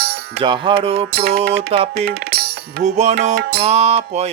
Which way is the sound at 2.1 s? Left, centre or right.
Right.